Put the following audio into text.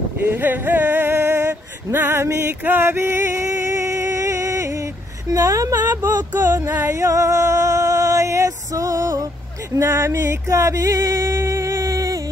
Ehehe, na mikabi na maboko na yo Yesu, na mikabi.